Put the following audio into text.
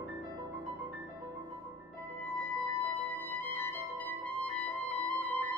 (no speech)